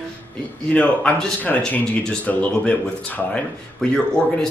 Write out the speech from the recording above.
You know, I'm just kind of changing it just a little bit with time, but your organ is